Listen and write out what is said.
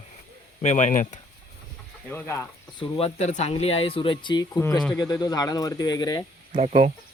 मे महिन्यात. हे बघा, सुरुवात तर चांगली आहे सूरजची. खूप कष्ट घेतोय तो झाडांवरती वगैरे. दाखव.